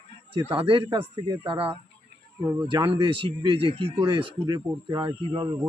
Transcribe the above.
যে তাদের কাছ থেকে তারা জানবে, শিখবে যে কী করে স্কুলে পড়তে হয়, কীভাবে।